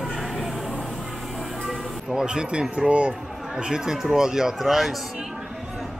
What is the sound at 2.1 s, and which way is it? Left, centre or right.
Speech, centre.